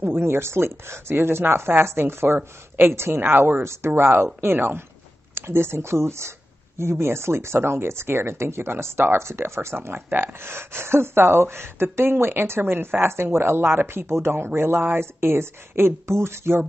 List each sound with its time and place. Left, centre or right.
0.0 s speech: right
0.3 s speech: right
3.2 s speech: right
3.6 s speech: right
9.8 s speech: right